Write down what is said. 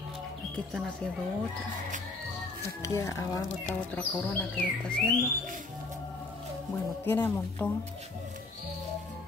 Aquí están haciendo otra. Aquí abajo está otra corona que está haciendo. Bueno, tiene un montón.